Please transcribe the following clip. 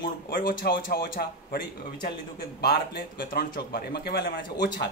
ઓછા ઓછા ઓછા. વળી વિચારી લીધું કે 12 એટલે તો કે 3 ચોક 12, એમાં કેવા લેવાના છે? ઓછા.